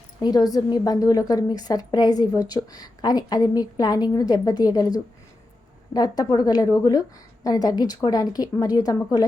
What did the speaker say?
ఈరోజు మీ బంధువులు ఒకరు మీకు సర్ప్రైజ్ ఇవ్వచ్చు, కానీ అది మీ ప్లానింగ్ను దెబ్బతీయగలదు. రక్తపోటు గల రోగులు దాన్ని తగ్గించుకోవడానికి మరియు తమ.